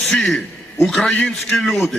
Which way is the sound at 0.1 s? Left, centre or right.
Centre.